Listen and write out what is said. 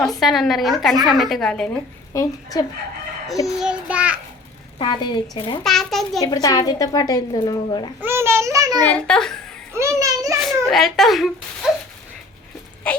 వస్తానన్నారు కానీ కన్ఫర్మ్ అయితే కాలేదు. చెప్పు చెప్పు. తాతయ్య తెచ్చాడా? ఇప్పుడు తాతయ్యతో పాటు వెళ్తూ నువ్వు కూడా. వెళ్తావు, వెళ్తావు.